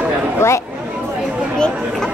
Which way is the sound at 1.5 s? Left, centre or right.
Centre.